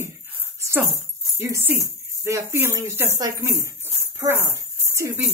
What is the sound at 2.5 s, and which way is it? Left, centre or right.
Speech, right.